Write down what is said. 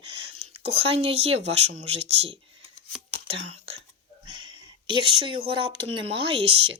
Кохання є в вашому житті. Так. Якщо його раптом немає ще,